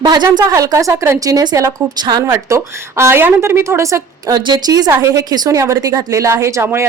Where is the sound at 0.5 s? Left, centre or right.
Right.